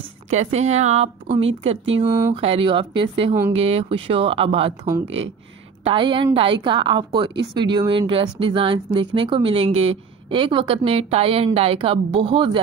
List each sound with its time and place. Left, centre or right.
0.3 s speech: right
2.0 s speech: centre
2.3 s speech: right
5.0 s speech: right
5.9 s speech: right